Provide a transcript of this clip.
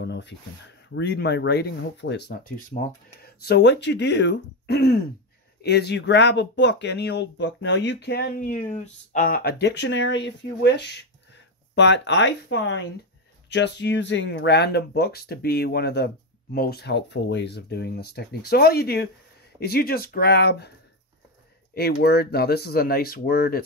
Don't know if you can read my writing. Hopefully it's not too small. So what you do is you grab a book, any old book. Now you can use a dictionary if you wish, but I find just using random books to be one of the most helpful ways of doing this technique. So all you do is you just grab a word. Now this is a nice word.